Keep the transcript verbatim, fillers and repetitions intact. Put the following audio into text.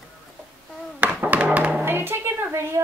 Are you taking a video?